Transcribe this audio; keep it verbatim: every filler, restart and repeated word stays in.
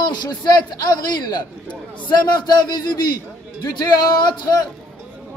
Dimanche sept avril, Saint-Martin-Vésubie, du théâtre.